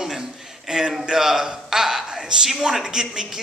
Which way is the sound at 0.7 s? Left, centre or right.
Centre.